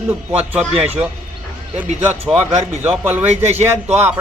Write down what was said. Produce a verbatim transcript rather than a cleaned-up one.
પાંચ છ ભેંસો, તે બીજો છ ઘર બીજો પલવાઈ જશે ને તો.